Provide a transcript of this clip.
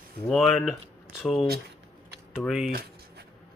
1, 2, 3.